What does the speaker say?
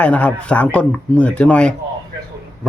นะครับ สามคนมืดจะหน่อย